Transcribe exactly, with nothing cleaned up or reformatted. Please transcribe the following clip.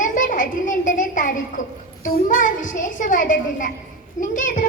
November ಹದಿನೆಂಟನೇ ತಾರೀಕು ತುಂಬ ವಿಶೇಷವಾದ ದಿನ. ನಿಮಗೆ ಇದರ.